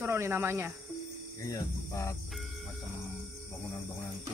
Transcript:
Suro nih namanya. Iya, tempat macam bangunan-bangunan.